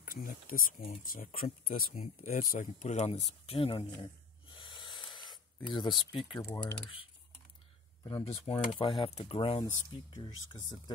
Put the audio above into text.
Connect this one, so I crimp this one edge so I can put it on this pin on here. These are the speaker wires. But I'm just wondering if I have to ground the speakers, because if